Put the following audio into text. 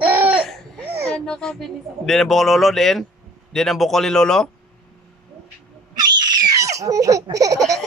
Ano ka, bilis? Din ang bukol lolo, din. Din ang bukol ni lolo.